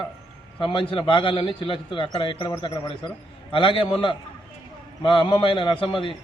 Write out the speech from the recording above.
సంబంధించిన భాగాలన్నీ చిల్లా చిత్తుగా అక్కడ ఎక్కడ పడితే అక్కడ పడేశారు. అలాగే మొన్న మా అమ్మమ్మ అయిన నరసమ్మది.